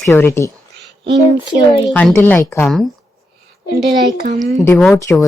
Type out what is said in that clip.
Purity. In purity. Until I come. Until I come. Devote.